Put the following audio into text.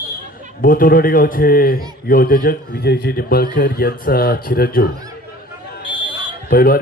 बोतुरवाडी गावचे उद्योजक विजयजी निंबाळकर यांचा चिरंजीव पैलवान.